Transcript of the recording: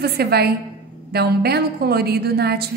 Você vai dar um belo colorido na atividade.